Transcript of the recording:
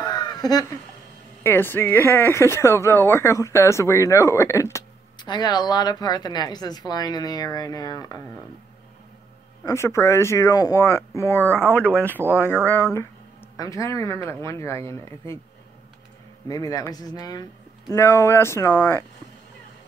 It's the end of the world as we know it. I got a lot of Paarthurnaxes flying in the air right now. I'm surprised you don't want more Alduins flying around. I'm trying to remember that one dragon. I think maybe that was his name. No, that's not.